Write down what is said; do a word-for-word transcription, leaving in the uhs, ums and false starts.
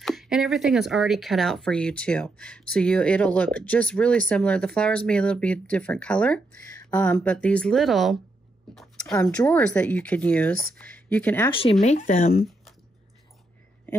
And everything is already cut out for you too. So you it'll look just really similar. The flowers may a little bit different color, um, but these little, um, drawers that you could use, you can actually make them.